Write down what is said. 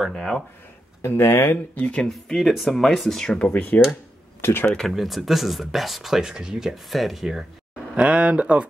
Now. And then you can feed it some mysis shrimp over here to try to convince it this is the best place because you get fed here. And of